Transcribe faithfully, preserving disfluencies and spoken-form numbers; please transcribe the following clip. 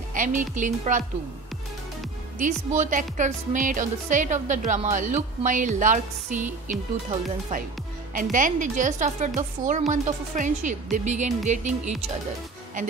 Amy Klinprathum. These both actors met on the set of the drama Look My Lark See in two thousand five, and then they just after the four months of a friendship they began dating each other, and